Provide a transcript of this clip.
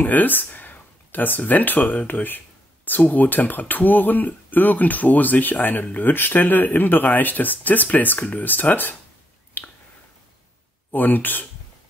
Ist, dass eventuell durch zu hohe Temperaturen irgendwo sich eine Lötstelle im Bereich des Displays gelöst hat und